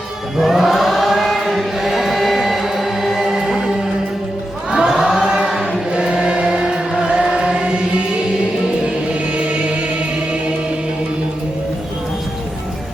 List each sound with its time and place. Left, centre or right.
0.3 s chant: centre
4.7 s chant: centre
5.5 s choir: centre
5.9 s choir: centre
9.5 s music: right